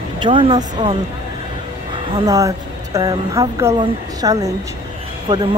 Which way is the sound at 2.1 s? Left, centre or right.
Centre.